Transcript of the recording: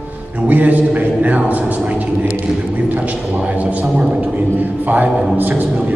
And we estimate now, since 1980, that we've touched the lives of somewhere between 5 and 6 million.